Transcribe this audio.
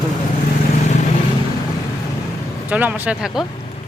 চলো আমার সাথে থাকো।